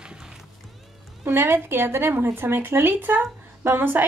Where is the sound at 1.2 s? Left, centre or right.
Right.